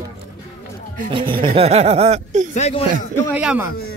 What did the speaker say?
¿Sabe cómo se llama?